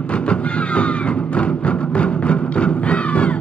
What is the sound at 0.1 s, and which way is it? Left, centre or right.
Music, left.